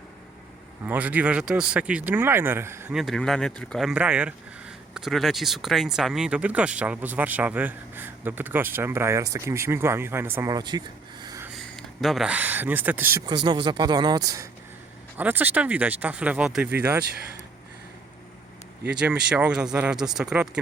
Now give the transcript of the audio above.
Możliwe, że to jest jakiś Dreamliner. Nie Dreamliner, tylko Embraer, który leci z Ukraińcami do Bydgoszczy albo z Warszawy do Bydgoszczy. Embraer z takimi śmigłami, fajny samolocik. Dobra, niestety szybko znowu zapadła noc, ale coś tam widać, tafle wody widać. Jedziemy się ogrzać zaraz do Stokrotki.